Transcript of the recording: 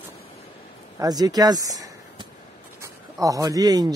از یکی از اهالی.